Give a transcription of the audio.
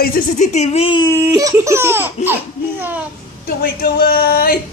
Sa CCTV. Kaway kaway.